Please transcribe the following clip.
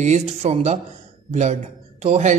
From the blood. तो।